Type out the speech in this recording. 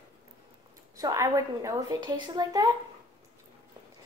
So I wouldn't know if it tasted like that.